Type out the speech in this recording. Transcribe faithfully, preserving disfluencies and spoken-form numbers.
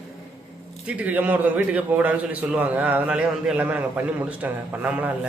தீட்டு கழிக்காம ஒருத்தவங்க வீட்டுக்கே போகக்கூடாதுன்னு சொல்லி சொல்லுவாங்க. அதனாலேயே வந்து எல்லாமே நாங்கள் பண்ணி முடிச்சிட்டாங்க. பண்ணாமலாம் இல்லை.